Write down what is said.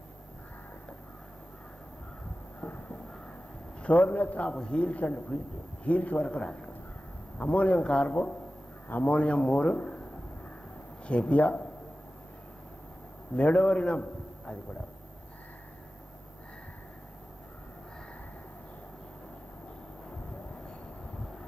Soreness of heels and feet, heels వరకు రాసుకోండి. Ammonium carbo, ammonium mur, sepia, medorrhinum అది కూడా.